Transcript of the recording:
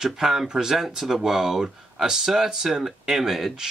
Japan present to the world a certain image.